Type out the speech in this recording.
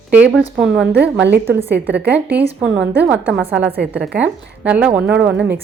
Table spoon வந்து மல்லித்தூள் சேர்த்துருக்கேன். டீஸ்பூன் வந்து மற்ற மசாலா சேர்த்துருக்கேன். நல்லா ஒன்றோட ஒன்று மிக்ஸ்.